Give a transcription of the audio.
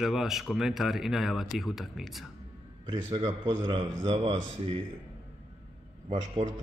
Vaš komentar i najava tih utakmica. Prije svega pozdrav za vas i vaš portal.